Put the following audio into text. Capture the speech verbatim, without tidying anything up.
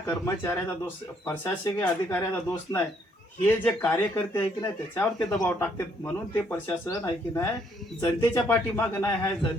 कर्मचाऱ्याचा दोष, प्रशासकीय अधिकाऱ्याचा दोष नाही. हे जे कार्यकर्ते आहे की नाही, त्याच्यावर ते दबाव टाकतात, म्हणून ते प्रशासन आहे की नाही जनतेच्या पाठीमागं नाही आहे.